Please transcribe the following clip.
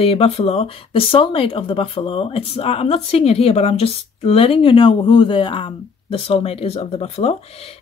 The buffalo, the soulmate of the buffalo. I'm not seeing it here, but I'm just letting you know who the soulmate is of the buffalo.